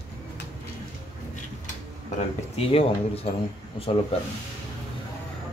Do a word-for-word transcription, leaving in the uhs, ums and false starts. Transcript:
Para el pestillo vamos a utilizar un, un solo perno.